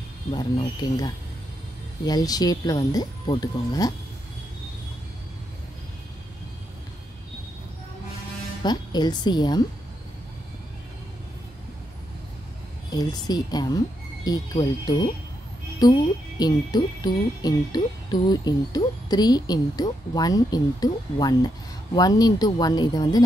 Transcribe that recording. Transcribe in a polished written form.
வரணும். ஓகேங்களா? எல் ஷேப்பில் வந்து போட்டுக்கோங்க. இப்போ LCM equal to 2 into 2 into 2 into 3 into 1 into 1 1 into 1. இதை வந்து